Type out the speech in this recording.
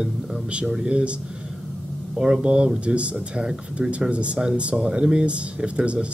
She already is. Aura Ball, reduce attack for 3 turns and silence all enemies. If there's a